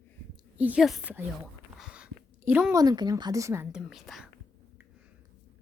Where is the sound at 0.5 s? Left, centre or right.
Centre.